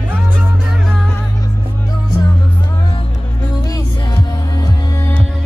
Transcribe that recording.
Dans un refrain, nos visages.